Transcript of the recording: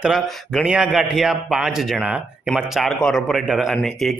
ગણ્યા ગાંઠિયા 5 જણા, એમાં 4 કોર્પોરેટર અને એક